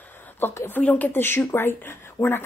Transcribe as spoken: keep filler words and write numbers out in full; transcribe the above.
Look, if we don't get this shoot right, we're not